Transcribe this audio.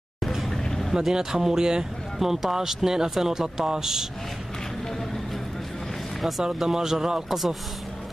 مدينة حمورية 18/2/2013. آثار الدمار جراء القصف.